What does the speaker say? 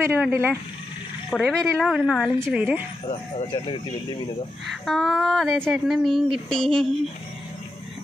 പേര് കണ്ടില്ലേ? കുറേ പേരില്ല, ഒരു 4-5 പേര്. ആ അതെ, ചേട്ടന് മീൻ കിട്ടി.